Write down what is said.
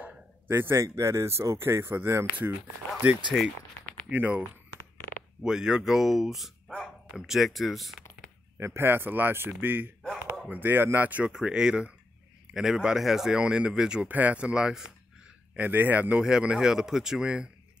They think that it's okay for them to dictate what your goals, objectives, and path of life should be when they are not your creator, and everybody has their own individual path in life, and they have no heaven or hell to put you in.